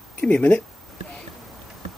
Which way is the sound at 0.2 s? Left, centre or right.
Left.